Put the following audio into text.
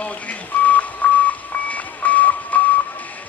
3.